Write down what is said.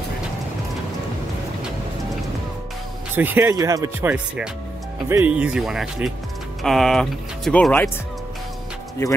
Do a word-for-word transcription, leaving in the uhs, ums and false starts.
So here you have a choice here, a very easy one actually. Uh, to go right, you're going